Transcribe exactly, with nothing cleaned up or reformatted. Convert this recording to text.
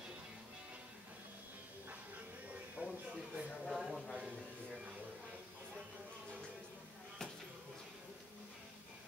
I want to see if they have that one item in here.